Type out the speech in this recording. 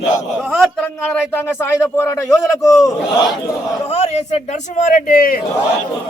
జోహార్ తెలంగాణ రైతాంగ సాయుధ పోరాట యోధులకు జోహార్. ఏసెట్ నరసింహారెడ్డి.